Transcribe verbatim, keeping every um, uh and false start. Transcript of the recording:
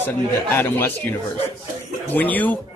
Set in the Adam West universe. When you